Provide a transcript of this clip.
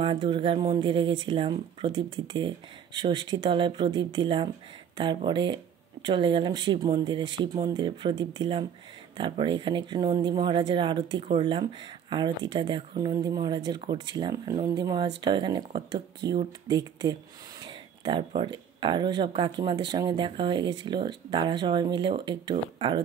মা দুর্গার মন্দিরে গেছিলাম প্রদীপ দিতে, ষষ্ঠী তলায় প্রদীপ দিলাম। তারপরে চলে গেলাম শিব মন্দিরে, শিব মন্দিরে প্রদীপ দিলাম। তারপরে এখানে একটু নন্দী মহারাজের আরতি করলাম। আরতিটা দেখো নন্দী মহারাজের করছিলাম। আর নন্দী মহারাজটাও এখানে কত কিউট দেখতে। তারপর আরও সব কাকিমাদের সঙ্গে দেখা হয়ে গেছিলো, তারা সবাই মিলেও একটু আরতি।